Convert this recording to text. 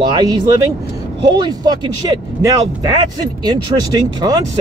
Lie he's living? Holy fucking shit. Now that's an interesting concept.